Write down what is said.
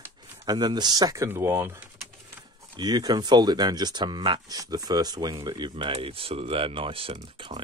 And then the second one, you can fold it down just to match the first wing that you've made so that they're nice and kind